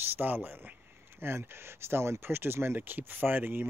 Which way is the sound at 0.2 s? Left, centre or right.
Right.